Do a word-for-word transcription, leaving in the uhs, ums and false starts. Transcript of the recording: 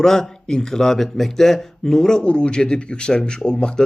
Nura inkılap etmekte, nura uruc edip yükselmiş olmaktadır.